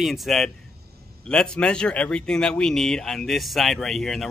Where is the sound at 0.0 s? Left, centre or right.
Centre.